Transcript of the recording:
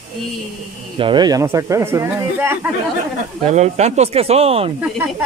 Y ya ve, ya no se acuerda su hermano. Tantos que son.